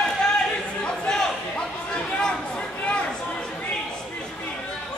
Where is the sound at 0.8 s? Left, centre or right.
Centre.